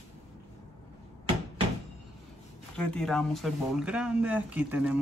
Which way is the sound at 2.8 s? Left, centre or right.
Centre.